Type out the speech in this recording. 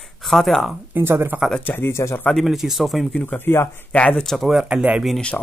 خاطئة. انتظر فقط التحديثات القادمة التي سوف يمكنك فيها إعادة تطوير اللاعبين إن شاء.